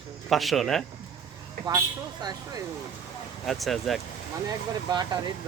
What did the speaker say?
500 না? 500, 400 এরকম। আচ্ছা যাক, মানে একবারে বাটা রেট।